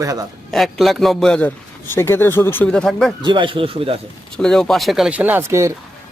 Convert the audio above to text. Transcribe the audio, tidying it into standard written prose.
হাজার। 1,90,000। সেক্ষেত্রে সুযোগ সুবিধা থাকবে? জি ভাই, সুযোগ সুবিধা আছে। চলে যাবো পাশের কালেকশনে। আজকের।